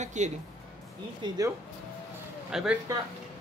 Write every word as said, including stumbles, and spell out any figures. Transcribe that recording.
Naquele. Entendeu? Aí vai ficar.